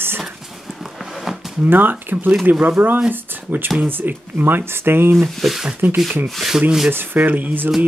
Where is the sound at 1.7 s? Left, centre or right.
Right.